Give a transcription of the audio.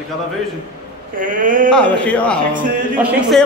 Aquela verde. Ah, eu achei que você ia